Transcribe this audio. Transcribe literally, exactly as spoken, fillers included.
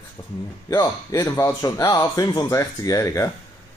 Doch nie. Ja, jedenfalls schon. Ja, fünfundsechzigjährig, ja.